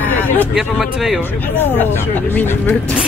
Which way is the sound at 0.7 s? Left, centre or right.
Centre.